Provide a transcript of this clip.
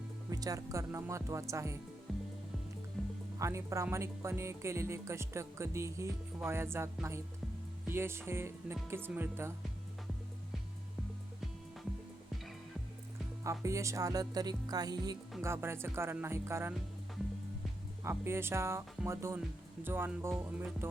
विचार करणं महत्त्वाचं आहे. आणि प्रामाणिकपणे केलेले कष्ट कधीही वाया जात नाहीत. यश हे नक्कीच मिळतं. अपयश आलं तरी काहीही घाबरायचं कारण नाही, कारण अपयशामधून जो अनुभव मिळतो.